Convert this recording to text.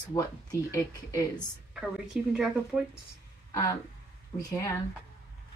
What the ick is. Are we keeping track of points? We can.